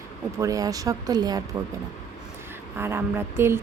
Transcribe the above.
উপরে আর শক্ত লেয়ার পড়বে না। আর আমরা তেল।